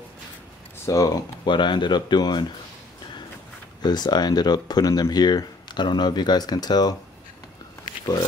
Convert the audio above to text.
So what I ended up doing is I ended up putting them here. I don't know if you guys can tell, but